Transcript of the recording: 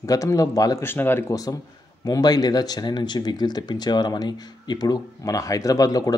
గతంలో బాలకృష్ణ గారి కోసం ముంబై లేదా చెన్నై నుంచి విగ్గులు తెప్పించేవారమని, ఇప్పుడు మన హైదరాబాద్లో కూడా.